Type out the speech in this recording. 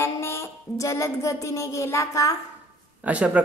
जलद गतीने गेला का? अशा.